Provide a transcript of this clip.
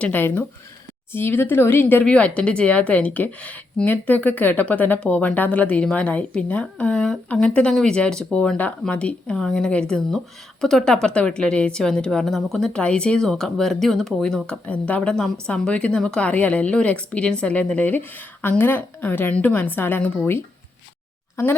ഉണ്ടായിരുന്നു. ജീവിതത്തിൽ ഒരു ഇന്റർവ്യൂ അറ്റൻഡ് ചെയ്യാത്ത എനിക്ക് ഇങ്ങനത്തെയൊക്കെ കേട്ടപ്പോൾ തന്നെ പോവണ്ട എന്നുള്ള തീരുമാനമായി. പിന്നെ അങ്ങനെ തന്നെ അങ്ങ് വിചാരിച്ചു, പോവണ്ട മതി, അങ്ങനെ കരുതി നിന്നു. അപ്പോൾ തൊട്ടപ്പുറത്തെ വീട്ടിലൊരു ചേച്ചി വന്നിട്ട് പറഞ്ഞു, നമുക്കൊന്ന് ട്രൈ ചെയ്ത് നോക്കാം, വെറുതെ ഒന്ന് പോയി നോക്കാം, എന്താ അവിടെ സംഭവിക്കുന്നത് നമുക്ക് അറിയാമല്ലോ, എല്ലാം ഒരു എക്സ്പീരിയൻസ് അല്ലേ എന്നുള്ളതിൽ അങ്ങനെ രണ്ട് മനസ്സാലെ അങ്ങ് പോയി. അങ്ങനെ.